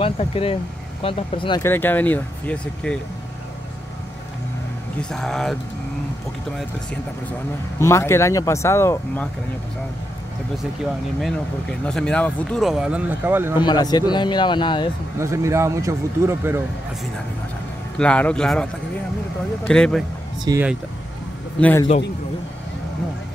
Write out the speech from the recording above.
¿Cuántas personas cree que ha venido? Fíjese que quizás un poquito más de 300 personas. Más que el año pasado. Más que el año pasado. Yo pensé que iba a venir menos porque no se miraba futuro, hablando en las cabales. No como a las 7 no se miraba nada de eso. No se miraba mucho futuro, pero al final no más. Claro, claro. Falta que venga, mire, todavía ¿Cree, pues? Sí, ahí está. No es el dog. No.